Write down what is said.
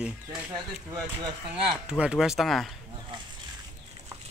Saya itu 22,5. 22,5.